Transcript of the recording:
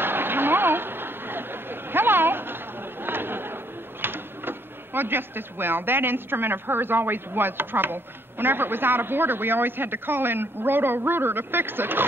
Hello? Hello? Well, just as well. That instrument of hers always was trouble. Whenever it was out of order, we always had to call in Roto-Rooter to fix it.